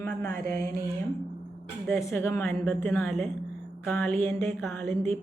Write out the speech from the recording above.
ശ്രീമദ്നാരായണീയം Dasakam 54. കാളിയന്റെ Kalindi.